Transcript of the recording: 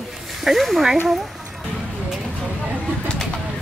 អីមួយថ្ងៃហូប។